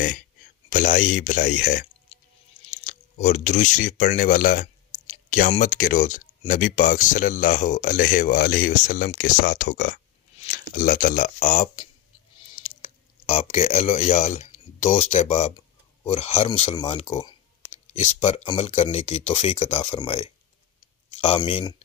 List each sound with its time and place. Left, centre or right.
0.7 s speech: left
17.9 s speech: left